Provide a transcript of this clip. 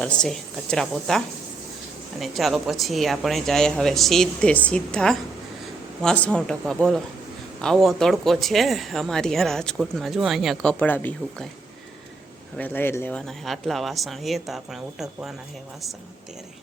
કરશે કચરા પોતા. અને ચાલો પછી આપણે જાય હવે સીધે સીધા વાસણ ઉટકવા. બોલો, આવો તડકો છે અમારી અહીંયા રાજકોટમાં. જો અહીંયા કપડાં બી હુકાય. હવે લઈ લેવાના છે. આટલા વાસણ હે તો આપણે ઉટકવાના છે વાસણ અત્યારે.